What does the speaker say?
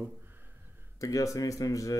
Tak ja si myslím, že